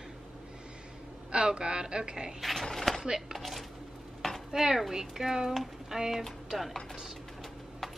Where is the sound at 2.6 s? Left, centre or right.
Centre.